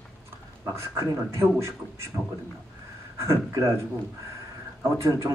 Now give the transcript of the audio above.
막 스크린을 태우고 싶었거든요. 그래가지고 아무튼 좀.